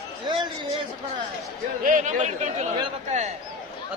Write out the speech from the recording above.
ಹೇಳ್ರಿ.